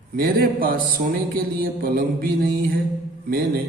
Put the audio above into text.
मेरे पास सोने के लिए पलंग भी नहीं है। मैंने।